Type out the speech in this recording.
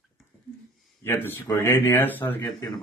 Για τις οικογένειές σας, για την